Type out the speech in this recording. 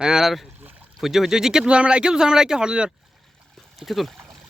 আর ফইজ্জে, ফইজ্জে, ফইজ্জে, ইক্কে তুল, আমরা, ইক্কে তুল, আমরা, ইক্কে হড় যার। ইক্কে তুল।